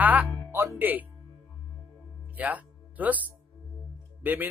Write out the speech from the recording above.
A on D. Ya, terus B.